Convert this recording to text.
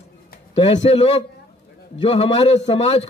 तो ऐसे लोग जो हमारे समाज।